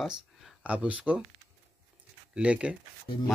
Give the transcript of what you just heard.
पास, आप उसको लेके।